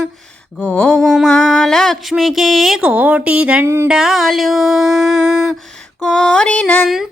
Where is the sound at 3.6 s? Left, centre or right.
Right.